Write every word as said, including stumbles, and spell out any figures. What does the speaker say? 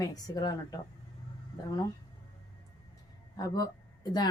മാക്സികളാണ് കേട്ടോ. ഇതാണോ? അപ്പോൾ ഇതാണ്.